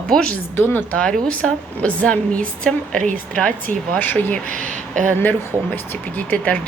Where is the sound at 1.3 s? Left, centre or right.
Left.